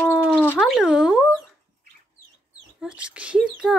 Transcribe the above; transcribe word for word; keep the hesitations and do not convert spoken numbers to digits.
Oh, hello. That's cute, that.